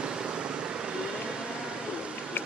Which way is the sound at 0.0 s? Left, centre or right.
Right.